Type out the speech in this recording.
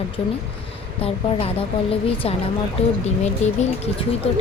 জন্যে। তারপর রাধা পল্লবী, চানা মটর, ডিমের ডেভিল কিছুই তো।